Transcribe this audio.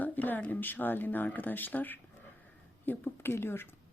İlerlemiş halini arkadaşlar yapıp geliyorum.